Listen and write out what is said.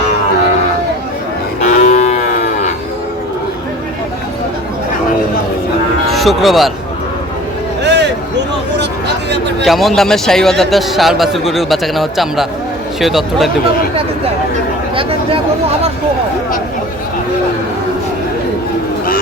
শুক্রবার। কেমন দামে শাহিওয়াল জাতের ষাঁড় বাছুর গরু বাচ্চা কেনা হচ্ছে, আমরা সেই তথ্যটা দেবো।